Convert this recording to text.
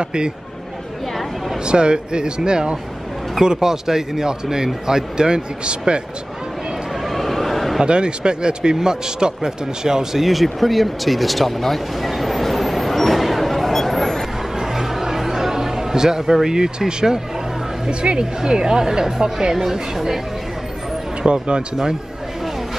Happy. Yeah. So it is now 8:15 in the afternoon. I don't expect there to be much stock left on the shelves. They're usually pretty empty this time of night. Is that a very you t-shirt? It's really cute. I like the little pocket and the whoosh on it. 12.99.